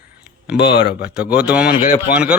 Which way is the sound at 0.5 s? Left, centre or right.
Left.